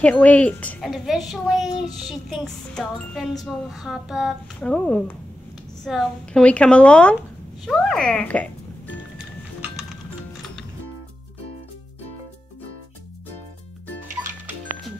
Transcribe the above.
Can't wait. And eventually, she thinks dolphins will hop up. Oh. So. Can we come along? Sure. Okay.